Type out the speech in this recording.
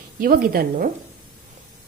ಇವಾಗ ಇದನ್ನು.